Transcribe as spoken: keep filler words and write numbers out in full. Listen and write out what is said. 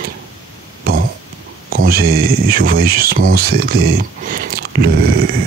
Bon, quand j'ai, je voyais justement c'est les, le,